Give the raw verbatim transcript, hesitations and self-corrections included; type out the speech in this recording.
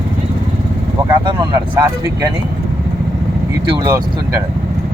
ఒక అతను ఉన్నాడు సాత్విక్ అని, యూట్యూబ్లో వస్తుంటాడు.